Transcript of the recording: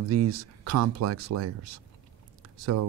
These complex layers. So.